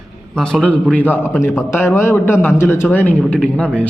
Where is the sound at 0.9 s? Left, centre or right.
Left.